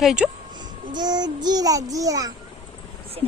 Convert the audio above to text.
ଖାଇଛୁ? ଜିରା ଜିରା।